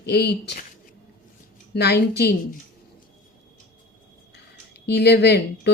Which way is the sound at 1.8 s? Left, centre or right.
Left.